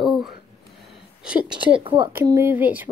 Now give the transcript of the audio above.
Little chick what can move its